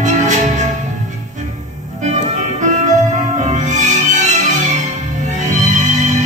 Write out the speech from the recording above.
(no speech)